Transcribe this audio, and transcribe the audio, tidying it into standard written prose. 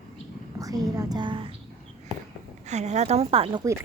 โอเคเราจะ หาแล้วเราต้องเป่านกหวีด